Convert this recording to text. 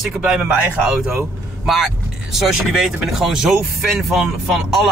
Hartstikke blij met mijn eigen auto. Maar zoals jullie weten ben ik gewoon zo fan van alle